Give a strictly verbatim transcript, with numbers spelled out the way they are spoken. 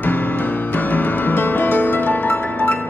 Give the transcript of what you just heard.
(no speech)